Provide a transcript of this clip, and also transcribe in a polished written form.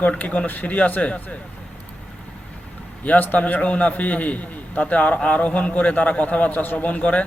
কি কোনো সিঁড়ি আছে? ইয়াস্তামিউনা ফিহি, তাতে আরোহণ করে তারা কথাবার্তা শ্রবণ করে।